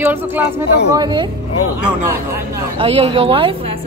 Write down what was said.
You also classmate of Roy Wade? Oh, no. Are you your wife?